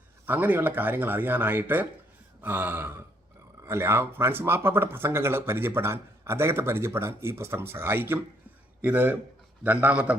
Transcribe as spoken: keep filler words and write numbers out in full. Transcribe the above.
അങ്ങനെയുള്ള കാര്യങ്ങൾ അറിയാനായിട്ട്, ആ, അല്ലെ, ആ ഫ്രാൻസിസ് മാർപ്പാപ്പയുടെ പ്രസംഗങ്ങൾ പരിചയപ്പെടാൻ, അദ്ദേഹത്തെ പരിചയപ്പെടാൻ ഈ പുസ്തകം സഹായിക്കും. ഇത് രണ്ടാമത്തെ.